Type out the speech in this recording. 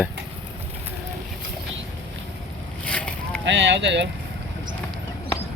અહીંયા આવતા રહ્યો.